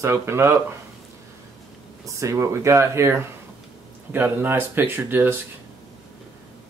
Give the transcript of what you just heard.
Let's open up. Let's see what we got here. Got a nice picture disc.